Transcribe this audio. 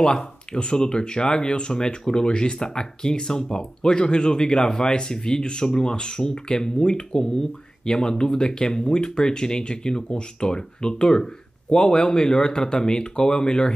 Olá, eu sou o Dr. Tiago e eu sou médico urologista aqui em São Paulo. Hoje eu resolvi gravar esse vídeo sobre um assunto que é muito comum e é uma dúvida que é muito pertinente aqui no consultório. Doutor, qual é o melhor tratamento, qual é o melhor